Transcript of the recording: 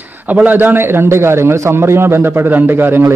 അപ്പോൾ ഇതാണ് രണ്ട് കാര്യങ്ങൾ, സമ്മറിയുമായി ബന്ധപ്പെട്ട രണ്ട് കാര്യങ്ങൾ.